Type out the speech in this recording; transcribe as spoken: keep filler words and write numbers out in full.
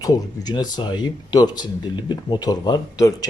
Tork gücüne sahip dört silindirli bir motor var. dört.